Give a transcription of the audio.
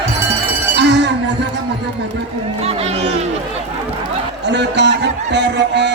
อ้าวหมดยกครับหมดยกหมดยกโอ้โห อโลกาครับตรอ.